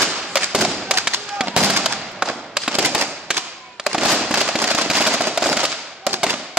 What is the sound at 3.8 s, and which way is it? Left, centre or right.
Fireworks, centre.